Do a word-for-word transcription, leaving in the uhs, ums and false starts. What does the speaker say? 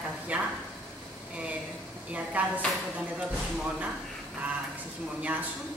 Καρδιά. Ε, οι αρκάδες έρχονταν εδώ το χειμώνα να ξεχειμωνιάσουν.